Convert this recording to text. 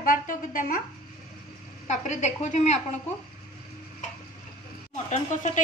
ହେବାର ତକ୍ ଦେମା, ତାପରେ ଦେଖଉଛେ ମୁଇଁ ଆପଣଙ୍କୁ। ମଟନ୍ କଷାଟା।